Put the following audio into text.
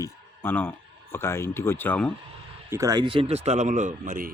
మనం ఒక ఇంటికి వచ్చాము. ఇక్కడ 5 సెంట్ల స్థలంలో మరి.